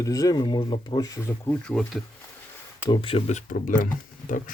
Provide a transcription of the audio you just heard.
Режими можна проще закручувати, то взагалі без проблем. Так.